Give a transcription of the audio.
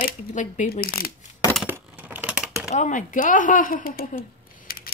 If you like Beyblade Geeks. Oh my god!